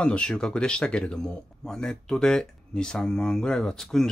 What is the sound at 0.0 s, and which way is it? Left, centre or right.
Speech, left.